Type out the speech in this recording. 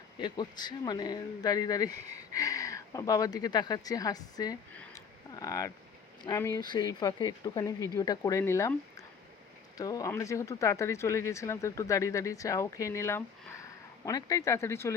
এ করছে, মানে দাঁড়িয়ে দাঁড়িয়ে বাবার দিকে তাকাচ্ছে, হাসছে। আর আমিও সেই ফাঁকে একটুখানি ভিডিওটা করে নিলাম। তো আমরা যেহেতু তাড়াতাড়ি চলে গিয়েছিলাম, তো একটু দাঁড়িয়ে দাঁড়িয়ে চাও খেয়ে নিলাম। অনেকটাই তাড়াতাড়ি চলে।